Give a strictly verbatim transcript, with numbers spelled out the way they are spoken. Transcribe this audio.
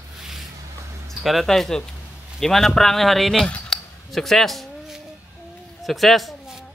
Sekarang Yusuf. Gimana perangnya hari ini? Sukses? Sukses?